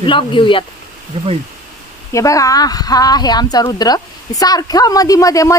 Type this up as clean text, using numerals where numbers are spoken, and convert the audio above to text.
Blog घेऊयात. हे बघा, हा आहे आमचा रुद्र. सारखं मध्ये मध्ये.